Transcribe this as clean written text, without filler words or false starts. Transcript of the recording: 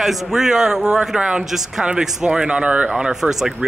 Guys, we're walking around just kind of exploring on our first like real